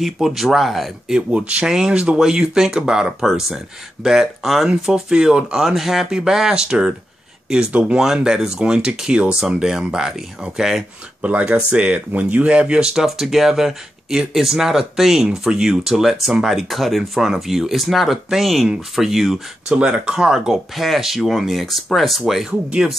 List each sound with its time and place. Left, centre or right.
0.0 s speech: centre
1.0 s speech: centre
5.1 s speech: centre
8.0 s speech: centre
11.2 s speech: right
12.9 s speech: centre
19.7 s speech: right; by 22.2 s centre
22.5 s speech: right